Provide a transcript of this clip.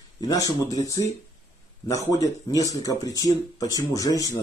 И наши мудрецы находят несколько причин, почему женщина